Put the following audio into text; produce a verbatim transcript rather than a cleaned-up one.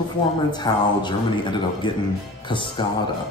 Performance, how Germany ended up getting Cascada.